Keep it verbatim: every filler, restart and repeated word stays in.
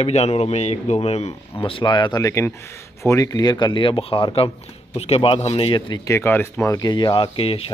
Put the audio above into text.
भी जानवरों में एक दो में मसला आया था, लेकिन फौरी क्लियर कर लिया बुखार का। उसके बाद हमने ये तरीक़ेकार इस्तेमाल किया, ये आग के ये।